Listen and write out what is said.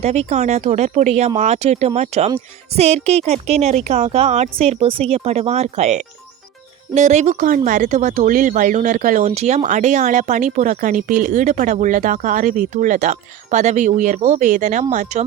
பதவிக்கான தொடர்புடைய மாற்றீட்டு மற்றும் சேர்க்கை கற்கை நெறிக்காக ஆட்சேர்ப்பு செய்யப்படுவார்கள். நிறைவுகாண் மருத்துவ தொழில் வல்லுநர்கள் ஒன்றியம் அடையாள பணி புறக்கணிப்பில் ஈடுபட உள்ளதாக அறிவித்துள்ளது. பதவி உயர்வு, வேதனம் மற்றும்